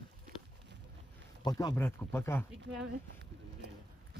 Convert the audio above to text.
Пока, bratku, пока. Dziękujemy.